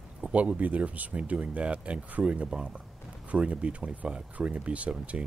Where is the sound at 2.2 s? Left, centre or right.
Right.